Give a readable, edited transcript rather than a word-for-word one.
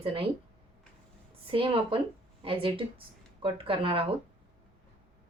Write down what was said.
नाही, सेम आपण as it is cut करणार आहोत.